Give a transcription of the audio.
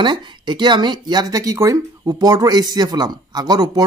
মানে একে আমি ইয়াত এতিয়া কি কৰিম? ওপৰটোৰ HCF ওলাম আগত। ওপৰ।